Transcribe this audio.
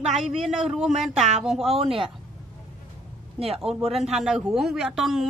ដៃវានៅរស់មែនតាបងប្អូននេះនេះអូនបូរិនថានៅរស់វាអត់តន់។